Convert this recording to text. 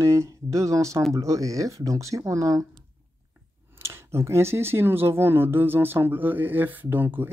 Deux ensembles E et F. Donc si on a donc ainsi, si nous avons nos deux ensembles E et F, donc.